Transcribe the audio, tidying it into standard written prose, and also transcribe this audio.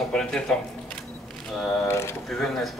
Паритетом купівельної.